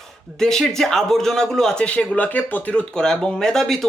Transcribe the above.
দেশের যে আবর্জনাগুলো আছে সেগুলোকে প্রতিরোধ করা এবং মেধাবী।